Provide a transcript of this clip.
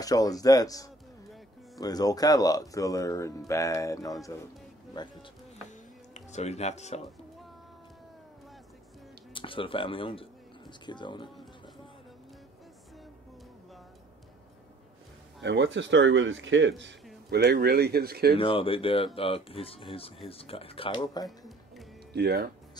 All his debts with his old catalog, Thriller and Bad and all these other records. So he didn't have to sell it. So the family owns it. His kids own it. And what's the story with his kids? Were they really his kids? No, they're his chiropractor. Yeah.